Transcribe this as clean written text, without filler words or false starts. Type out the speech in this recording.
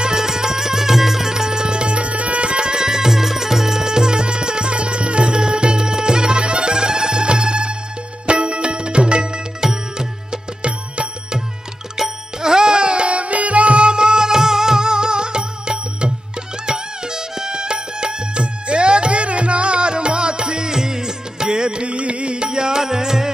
વીરા મારા એ ગિરનાર માંથી ગેબી રે.